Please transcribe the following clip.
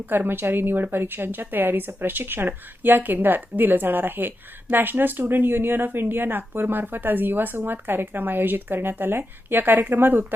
कर्मचारी निवड परीक्षांच्या तयारीचं प्रशिक्षण या केंद्रात दिलं जाणार आहे. National Student Union of India नागपूरमार्फत आज युवा संवाद कार्यक्रम आयोजित करण्यात आलाय. या कार्यक्रमात उत्तर.